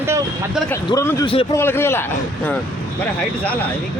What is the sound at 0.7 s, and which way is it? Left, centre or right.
Speech, centre.